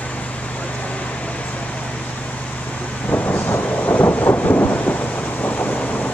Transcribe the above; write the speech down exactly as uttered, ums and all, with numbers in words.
Or Italian white sunrise.